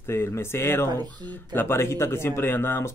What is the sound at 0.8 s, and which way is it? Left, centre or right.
Speech, right.